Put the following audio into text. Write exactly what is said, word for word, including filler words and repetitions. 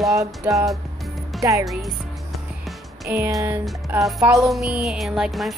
Vlog Dog Diaries. And uh, follow me and like my